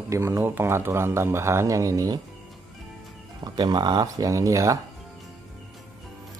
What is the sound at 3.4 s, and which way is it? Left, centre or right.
Speech, right.